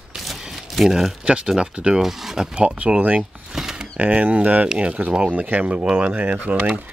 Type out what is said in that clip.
You know, just enough to do a pot sort of thing. And, you know, because I'm holding the camera with one hand sort of thing.